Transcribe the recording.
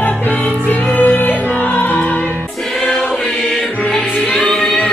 Till we reach.